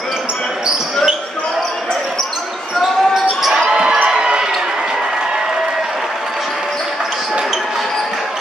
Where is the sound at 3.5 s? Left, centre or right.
Right.